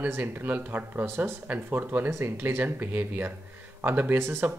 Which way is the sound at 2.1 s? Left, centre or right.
Right.